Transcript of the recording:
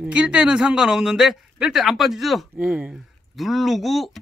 낄 때는 상관없는데 뺄 때 안 빠지죠? 네. 누르고.